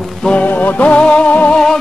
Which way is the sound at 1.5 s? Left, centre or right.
Centre.